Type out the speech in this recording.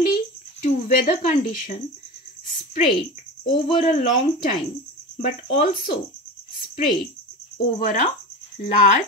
To weather condition spread over a long time but also spread over a large.